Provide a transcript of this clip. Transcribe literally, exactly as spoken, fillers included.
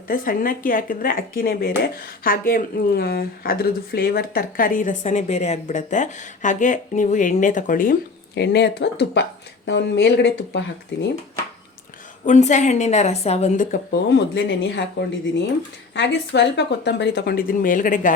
ಸಣ್ಣ ಅಕ್ಕಿ ಹಾಕಿದ್ರೆ ಅಕ್ಕಿನೇ ಬೇರೆ, ಹಾಗೆ ಅದ್ರದ್ದು ಫ್ಲೇವರ್ ತರಕಾರಿ ರಸನೇ ಬೇರೆ ಆಗಿಬಿಡುತ್ತೆ. ಹಾಗೆ ನೀವು ಎಣ್ಣೆ ತಗೊಳ್ಳಿ, ಎಣ್ಣೆ ಅಥವಾ ತುಪ್ಪ. ನಾನು ಮೇಲ್ಗಡೆ ತುಪ್ಪ ಹಾಕ್ತೀನಿ. ಹುಣಸೆ ಹಣ್ಣಿನ ರಸ ಒಂದು ಕಪ್ಪು ಮೊದಲೇ ನೆನೆ ಹಾಕ್ಕೊಂಡಿದ್ದೀನಿ. ಹಾಗೆ ಸ್ವಲ್ಪ ಕೊತ್ತಂಬರಿ ತೊಗೊಂಡಿದ್ದೀನಿ ಮೇಲ್ಗಡೆ.